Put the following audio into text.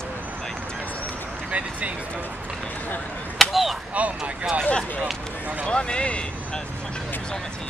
Like, you made the team. Oh my God. Money! Who's on the team?